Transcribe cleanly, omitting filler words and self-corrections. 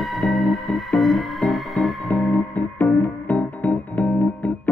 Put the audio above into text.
(no speech)